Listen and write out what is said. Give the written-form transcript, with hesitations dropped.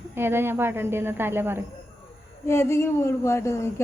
ഏതാ ഞാൻ പാടേണ്ടിയെന്ന് തല പറയും. ഏതെങ്കിലും ഒരു പാട്ട് എനിക്ക്.